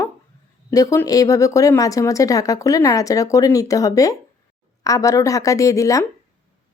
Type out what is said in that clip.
দেখুন, এইভাবে করে মাঝে মাঝে ঢাকা খুলে নাড়াচাড়া করে নিতে হবে। আবারও ঢাকা দিয়ে দিলাম।